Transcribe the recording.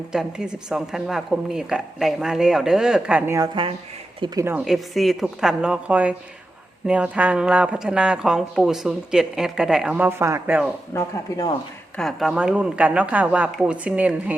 จันทร์ที่ 12 ธันวาคมนี้ก็ได้มาแล้วเด้อค่ะ แนวทางที่พี่น้อง FC ทุกท่านรอคอย แนวทางลาวพัฒนาของปู่ 07 แอดก็ได้เอามาฝากแล้วเนาะค่ะพี่น้องค่ะก็มาลุ้นกันเนาะค่ะว่าปู่สิเน้นให้